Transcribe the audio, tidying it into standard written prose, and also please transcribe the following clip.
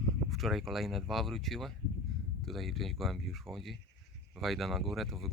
Wczoraj kolejne dwa wróciły. Tutaj część gołębi już chodzi. Wejdę na górę, to wygląda.